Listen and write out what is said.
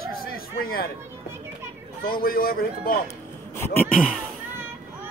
You see, swing at it. It's the only way you'll ever hit the ball. Go.